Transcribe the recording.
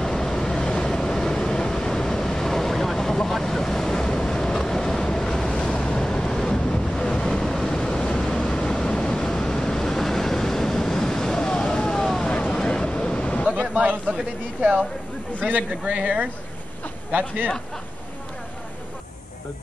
Look at Mike, look at the detail. See the gray hairs? That's him.